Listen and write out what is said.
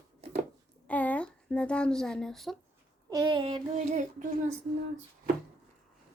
Neden düzenliyorsun? Böyle durmasından.